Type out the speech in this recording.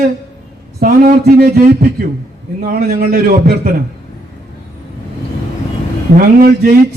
സ്ഥാനാർത്ഥിനെ ജയിപ്പിക്കൂ എന്നാണ് ഞങ്ങളുടെ ഒരു അഭ്യർത്ഥന. ഞങ്ങൾ.